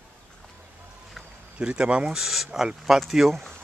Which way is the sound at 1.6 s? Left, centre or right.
Centre.